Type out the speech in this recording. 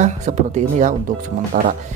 Seperti ini ya untuk sementara.